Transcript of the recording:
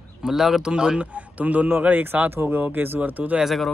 मतलब अगर तुम दोनों अगर एक साथ हो गए हो केसु और तू, तो ऐसे करो।